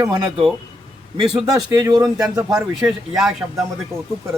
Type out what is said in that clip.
म्हणतो. मी सुद्धा स्टेजवरून त्यांचं फार विशेष या शब्दामध्ये कौतुक करत.